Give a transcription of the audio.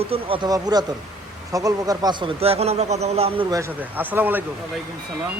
নতুন অথবা পুরাতন সকল প্রকার পাস পাবেন। তো এখন আমরা কথা বলবো আমনুর ভাইয়ের সাথে। আসসালামু আলাইকুম। ওয়ালাইকুম সালাম।